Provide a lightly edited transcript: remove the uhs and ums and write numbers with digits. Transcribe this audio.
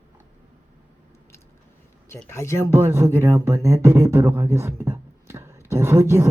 자, 다시 한번 소개를 한번 해드리도록 하겠습니다. 자, 소지섭.